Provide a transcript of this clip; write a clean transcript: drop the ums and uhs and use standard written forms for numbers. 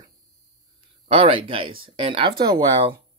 All right, guys, and after a while,